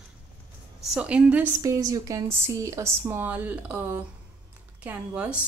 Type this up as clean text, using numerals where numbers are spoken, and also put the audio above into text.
So in this space you can see a small canvas.